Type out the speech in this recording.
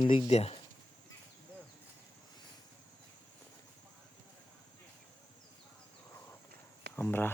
দিক দিয়ে আমরা।